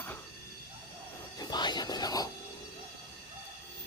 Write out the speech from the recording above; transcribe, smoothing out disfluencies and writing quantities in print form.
Yung bahay niya doon ako.